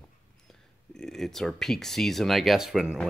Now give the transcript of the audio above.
It's our peak season, I guess, when